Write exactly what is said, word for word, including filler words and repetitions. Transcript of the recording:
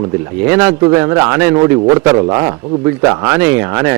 ಏನಾಗ್ತದೆ ಅಂದ್ರೆ ಆನೆ ನೋಡಿ ಓಡ್ತಾರಲ್ಲ, ಹೋಗಿ ಬೀಳ್ತಾ ಆನೆ ಆನೆ.